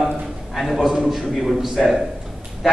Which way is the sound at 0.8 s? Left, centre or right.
Centre.